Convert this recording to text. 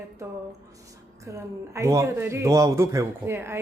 또 그런 아이디어들이 노하우도 배우고. 네,